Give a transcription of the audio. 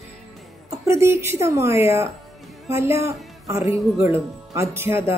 അപ്രതീക്ഷിതമായ പല അറിവുകളും ആഖ്യാതാ.